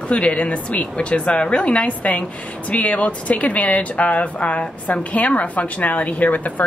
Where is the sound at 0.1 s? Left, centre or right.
Left.